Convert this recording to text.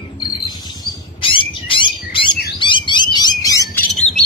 (no speech)